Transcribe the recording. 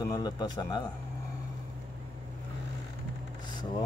No le pasa nada. So,